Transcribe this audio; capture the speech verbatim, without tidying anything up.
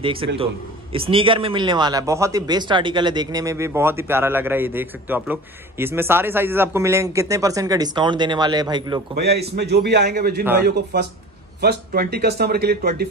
देख सकते हो स्नीकर में मिलने वाला है, बहुत ही बेस्ट आर्टिकल है, देखने में भी बहुत ही प्यारा लग रहा है। ये देख सकते हो आप लोग, इसमें सारे साइजेस आपको मिलेंगे। कितने परसेंट का डिस्काउंट देने वाले हैं भाई लोग को? भैया इसमें जो भी आएंगे जिन हाँ। भाइयों को first first twenty customer के लिए ट्वेंटी।